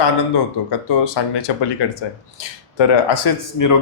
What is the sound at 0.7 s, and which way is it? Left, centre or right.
Speech, left.